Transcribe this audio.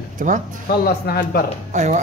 تمام؟ خلصنا هالبرة. أيوه.